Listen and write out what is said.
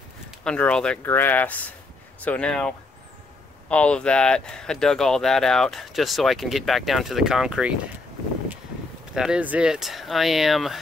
Under all that grass. So now all of that, I dug all that out just so I can get back down to the concrete. That is it. I am